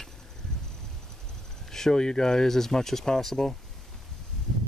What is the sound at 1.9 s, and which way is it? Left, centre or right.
Speech, left.